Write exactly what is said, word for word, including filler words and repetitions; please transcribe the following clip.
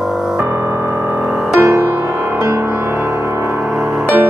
(no speech)